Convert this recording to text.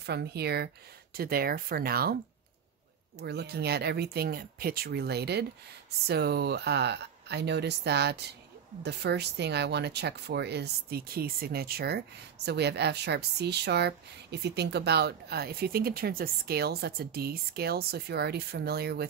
From here to there for now. We're looking at everything pitch related. So I noticed that the first thing I want to check for is the key signature. So we have F sharp, C sharp. If you think in terms of scales, that's a D scale. So if you're already familiar with